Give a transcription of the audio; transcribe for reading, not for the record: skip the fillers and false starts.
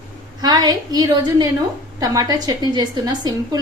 Hi, ఈరోజు నేను టమాటా చట్నీ చేస్తున్నా. సింపుల్.